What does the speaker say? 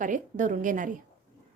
धरून घेणार आहे.